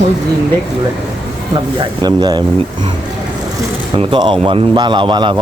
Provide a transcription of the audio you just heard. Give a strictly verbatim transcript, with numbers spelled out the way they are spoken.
ยิงเล็กอยู่เลย ลำใหญ่ ลำไยมัน มันก็ออกมาบ้านเราบ้านเราก็